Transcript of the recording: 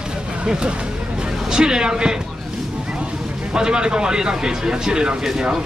七个人加，我这摆咧讲话，你会当加钱啊？七个人加听好。